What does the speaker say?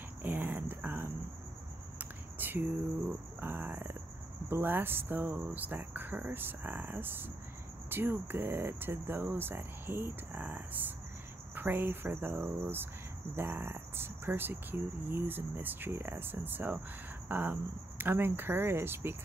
And to bless those that curse us, do good to those that hate us, pray for those that persecute, use, and mistreat us. And so I'm encouraged because